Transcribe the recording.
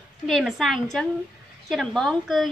លាយម្សៅអញ្ចឹងជាដំបូងគឺ។